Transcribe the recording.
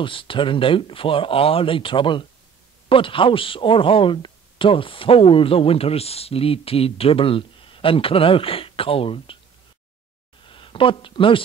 Turned out for a' thy trouble, but house or hold, to thole the winter's sleety dribble and cranreuch cauld. But most.